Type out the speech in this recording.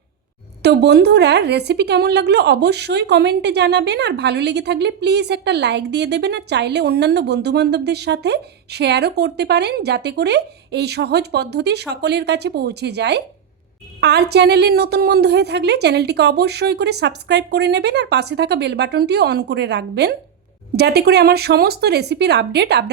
তো বন্ধুরা, রেসিপি কেমন লাগলো অবশ্যই কমেন্টে জানাবেন, আর ভালো লেগে থাকলে প্লিজ একটা লাইক দিয়ে দেবেন, আর চাইলে অন্যান্য বন্ধুবান্ধবদের সাথে শেয়ারও করতে পারেন, যাতে করে এই সহজ পদ্ধতি সকলের কাছে পৌঁছে যায়। আর চ্যানেলের নতুন বন্ধু হয়ে থাকলে চ্যানেলটিকে অবশ্যই করে সাবস্ক্রাইব করে নেবেন, আর পাশে থাকা বেল বাটনটিও অন করে রাখবেন, যাতে করে আমার সমস্ত রেসিপির আপডেট আপনার।